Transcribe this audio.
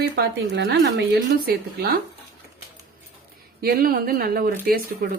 பார்த்தீங்களன்னா நம்ம எள்ளும் சேர்த்துக்கலாம். எள்ளும் வந்து நல்ல ஒரு டேஸ்ட் கொடுக்கும்.